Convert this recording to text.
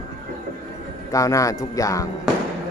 ก้าวหน้าทุกอย่าง